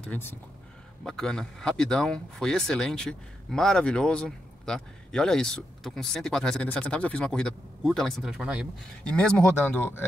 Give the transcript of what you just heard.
125. Bacana, rapidão, foi excelente, maravilhoso, tá? E olha isso, tô com R$ 104,77, eu fiz uma corrida curta lá em Santana de Parnaíba. E mesmo rodando